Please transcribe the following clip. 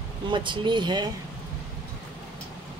मछली है।